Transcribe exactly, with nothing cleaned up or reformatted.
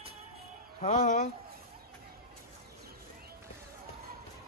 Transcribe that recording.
हाँ हाँ।